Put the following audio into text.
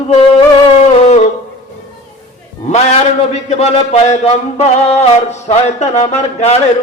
যুবক মায়ার নবীকে বলে, পয়গম্বর, শয়তান আমার ঘাড়ের।